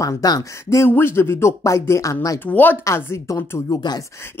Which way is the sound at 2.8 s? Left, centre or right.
Left.